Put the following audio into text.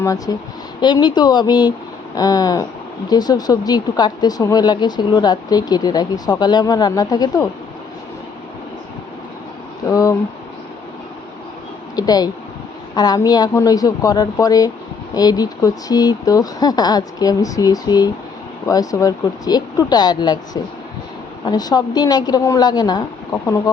আছে। এমনিতেও আমি যেসব সবজি একটু কাটতে সময় লাগে সেগুলো রাত্রেই কেটে রাখি, সকালে আমার রান্না থাকে তো। তো এটাই। আর আমি এখন ওইসব করার পরে এডিট করছি, তো আজকে আমি শুয়ে শুয়েই ভয়েস ওভার করছি। একটু টায়ার্ড লাগছে, মানে সব দিন একই রকম লাগে না, কখনো।